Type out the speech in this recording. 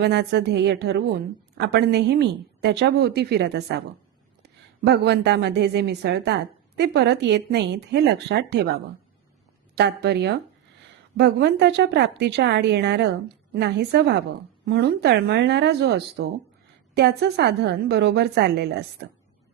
जीवनाचं ध्येय ठरवून आपण नेहमी त्याच्याभोवती फिरत असावं. भगवंतामध्ये जे मिसळतात ते परत येत नाहीत हे लक्षात ठेवावं. तात्पर्य, भगवंताच्या प्राप्तीच्या आड येणारं नाहीसं व्हावं म्हणून तळमळणारा जो असतो त्याचं साधन बरोबर चाललेलं असतं.